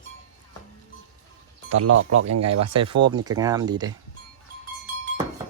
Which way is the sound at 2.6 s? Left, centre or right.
Centre.